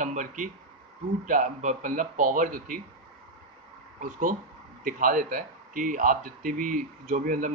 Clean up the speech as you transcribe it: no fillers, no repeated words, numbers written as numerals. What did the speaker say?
Number की 2 मतलब power जो थी उसको दिखा देता है कि आप जितनी भी जो भी मतलब।